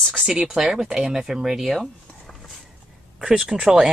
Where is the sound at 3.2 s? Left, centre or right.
Centre.